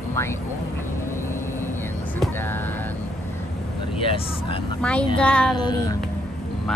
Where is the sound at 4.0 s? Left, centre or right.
Centre.